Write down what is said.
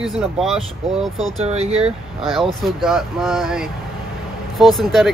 Using a Bosch oil filter right here. I also got my full synthetic.